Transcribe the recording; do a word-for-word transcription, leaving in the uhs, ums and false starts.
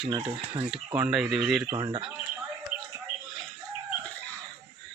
చిన్నటువంటి కొండ ఇది, వెదిరి కొండ.